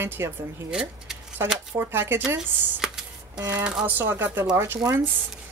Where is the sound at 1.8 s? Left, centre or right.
Right.